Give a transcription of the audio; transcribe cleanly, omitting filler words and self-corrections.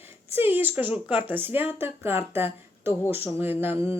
Це, я ж кажу, карта свята, карта того, що ми.